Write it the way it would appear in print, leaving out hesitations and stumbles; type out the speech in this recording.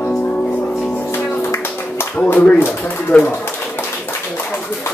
For the reader, thank you very much.